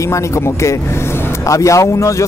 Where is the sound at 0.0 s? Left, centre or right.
Left.